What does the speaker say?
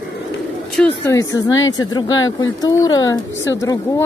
Чувствуется, знаете, другая культура, все другое.